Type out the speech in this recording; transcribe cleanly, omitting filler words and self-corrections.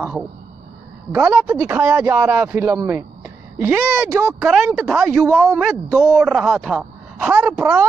हो, गलत दिखाया जा रहा है फिल्म में। ये जो करंट था युवाओं में दौड़ रहा था, हर प्रांत।